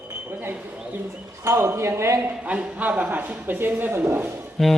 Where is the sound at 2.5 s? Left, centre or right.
Centre.